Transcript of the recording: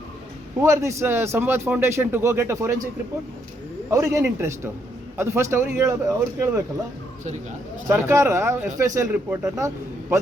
Who are this Samvad Foundation to go get a forensic report? ಅವ್ರಿಗೇನು interest? ಅದು first ಅವ್ರಿಗೆ ಅವ್ರು ಕೇಳಬೇಕಲ್ಲ. ಸರ್ಕಾರ FSL ರಿಪೋರ್ಟನ್ನು.